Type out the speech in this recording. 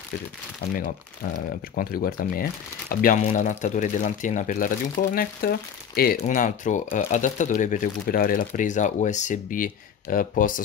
Almeno per quanto riguarda me. Abbiamo un adattatore dell'antenna per la Radio Connect e un altro adattatore per recuperare la presa USB posta.